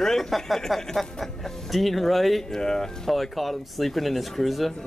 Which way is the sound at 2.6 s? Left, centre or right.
Centre.